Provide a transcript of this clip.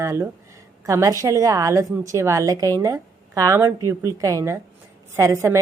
కమర్షియల్గా ఆలోచించే వాళ్ళకైనా, కామన్ పీపుల్కైనా సరసమైన.